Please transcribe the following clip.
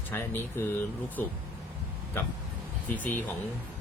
ใช้อันนี้คือลูกสูบ กับ CC ของ